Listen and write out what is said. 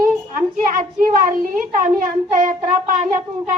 आमची आजी वारली तर आम्ही अंत्ययात्रा पाण्यातून.